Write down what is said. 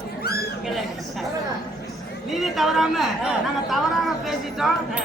நீதி தவறாம நாங்க தவறாக பேசிட்டோம்.